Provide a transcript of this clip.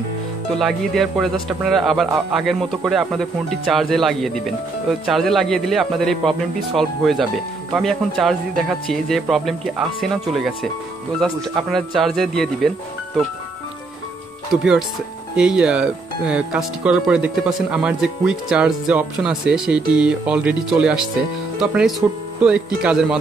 তো লাগিয়ে দেওয়ার পরে জাস্ট আপনারা আবার আগের মতো করে আপনাদের ফোনটি চার্জে লাগিয়ে দিবেন। তো চার্জে লাগিয়ে দিলে আপনাদের এই প্রবলেমটি সলভ হয়ে যাবে। তো আমি এখন চার্জ দিয়ে দেখাচ্ছি যে প্রবলেমটি আসে না চলে গেছে। তো জাস্ট আপনারা চার্জে দিয়ে দিবেন। তো ভিউয়ার্স, এই কাজটি করার পরে দেখতে পাচ্ছেন আমার যে কুইক চার্জ যে অপশন আছে সেইটি অলরেডি চলে আসছে। তো আপনারা এই ছোট্ট একটি কাজের মাধ্যমে।